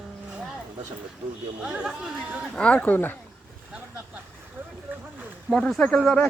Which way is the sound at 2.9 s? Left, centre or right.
Left.